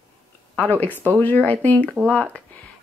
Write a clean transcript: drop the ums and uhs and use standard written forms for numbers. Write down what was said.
Auto exposure, I think, lock.